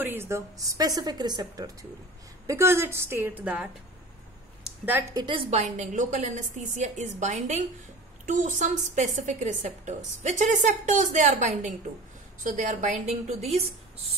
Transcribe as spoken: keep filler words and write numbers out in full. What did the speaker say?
Is the specific receptor theory, because it states that that it is binding, local anesthesia is binding to some specific receptors. Which receptors they are binding to? So they are binding to these.